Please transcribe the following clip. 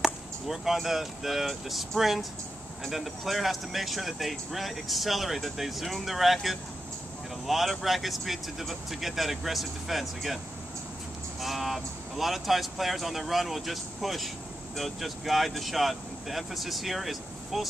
Work on the sprint, and then the player has to make sure that they really accelerate, that they zoom the racket, get a lot of racket speed to get that aggressive defense again. A lot of times players on the run will just push, they'll just guide the shot. The emphasis here is full.